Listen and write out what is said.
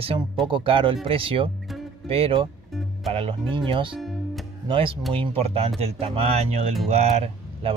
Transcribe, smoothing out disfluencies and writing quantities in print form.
Un poco caro el precio, pero para los niños no es muy importante el tamaño del lugar, la